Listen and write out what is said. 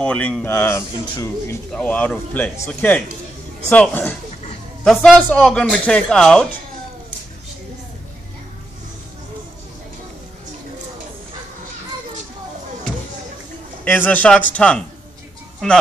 Falling into or out of place. Okay, so the first organ we take out is a shark's tongue. No.